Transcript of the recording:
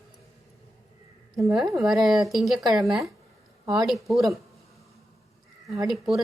நம்ம வர திங்கக்கிழமை ஆடிப்பூரம்.